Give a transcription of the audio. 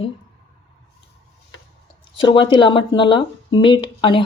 सुरुवातीला मटणाला मीठ आणि